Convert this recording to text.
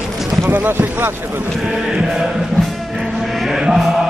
To na naszej klasie będą.